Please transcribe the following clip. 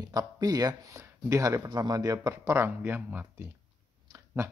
Tapi ya, di hari pertama dia berperang, dia mati. Nah,